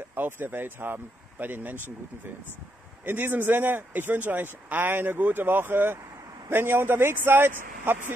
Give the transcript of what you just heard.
Auf der Welt haben bei den Menschen guten Willens. In diesem Sinne, ich wünsche euch eine gute Woche. Wenn ihr unterwegs seid, habt viel